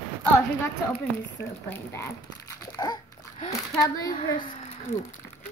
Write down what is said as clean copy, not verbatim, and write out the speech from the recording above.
Oh, I forgot to open this little blind bag. It's probably her scoop.